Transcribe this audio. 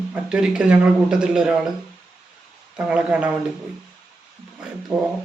മറ്റൊരിക്കൽ ഞങ്ങളുടെ കൂട്ടത്തിലുള്ള ഒരാൾ തങ്ങളെ കാണാൻ വേണ്ടി പോയി. പോയപ്പോൾ.